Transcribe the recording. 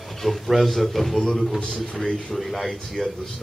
The present political situation in Haiti at this.